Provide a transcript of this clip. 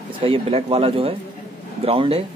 इसका ये ब्लैक वाला जो है ग्राउंड है।